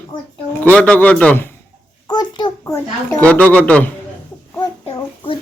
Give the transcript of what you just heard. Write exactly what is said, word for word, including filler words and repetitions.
কোটো কোটো কোটো কোটো।